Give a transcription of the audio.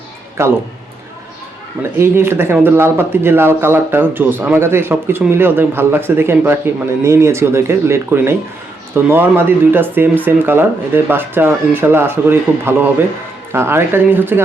কালো। মানে এই জিনিসটা দেখেন, ওদের লাল পাত্তির যে লাল কালারটা জোস। আমার কাছে সব কিছু মিলে ওদের ভালো লাগছে দেখে আমি পাখি মানে নিয়ে নিয়েছি ওদেরকে, লেট করি নাই। তো নর মাদি দুইটা same same colour, এদের বাচ্চা ইনশাল্লাহ আশা করি খুব ভালো হবে। আর আরেকটা জিনিস হচ্ছে কি।